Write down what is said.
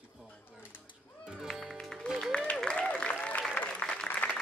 You, Paul, very much.